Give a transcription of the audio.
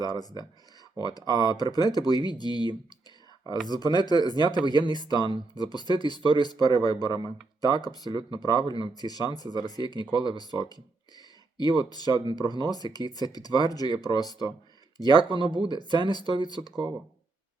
Зараз йде. От. А припинити бойові дії, зупинити, зняти воєнний стан, запустити історію з перевиборами. Так, абсолютно правильно, ці шанси зараз є як ніколи високі. І от ще один прогноз, який це підтверджує просто. Як воно буде? Це не 100%.